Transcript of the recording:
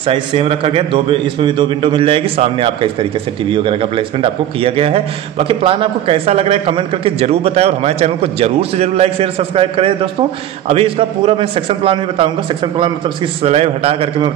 Size same रखा गया, इसमें भी दो विंडो मिल जाएगी। सामने आपका इस तरीके से टीवी वगैरह का प्लेसमेंट आपको किया गया है। बाकी प्लान आपको कैसा लग रहा है कमेंट करके जरूर बताएं और हमारे चैनल को जरूर से जरूर like share subscribe करें दोस्तों। अभी इसका पूरा मैं सेक्शन प्लान भी बताऊंगा। सेक्शन प्लान मतलब इसकी स्लैब हटा करके मैं।